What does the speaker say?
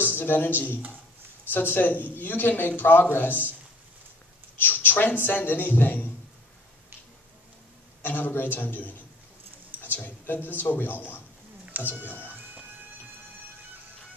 Of energy such that you can make progress, transcend anything, and have a great time doing it. That's right. That's what we all want. That's what we all want.